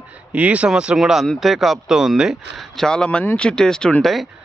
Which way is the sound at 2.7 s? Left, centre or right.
Centre.